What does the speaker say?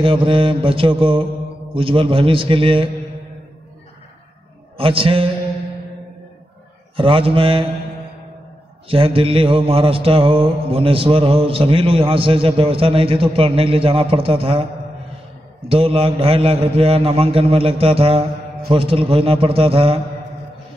अपने बच्चों को उज्जवल भविष्य के लिए अच्छे राज्य में, चाहे दिल्ली हो, महाराष्ट्र हो, भुवनेश्वर हो, सभी लोग यहाँ से जब व्यवस्था नहीं थी तो पढ़ने के लिए जाना पड़ता था। 2 लाख 2.5 लाख रुपया नामांकन में लगता था, हॉस्टल खोजना पड़ता था।